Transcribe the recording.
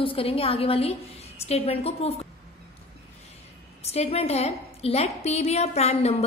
Use करेंगे आगे वाली स्टेटमेंट को प्रूफ। स्टेटमेंट है, let p be a prime number।